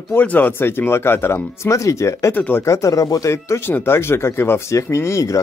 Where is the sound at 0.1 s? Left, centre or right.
Left.